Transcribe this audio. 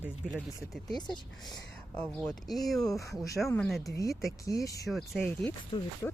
Десь біля 10 тисяч. Вот. І вже у мене дві такі, що цей рік 100%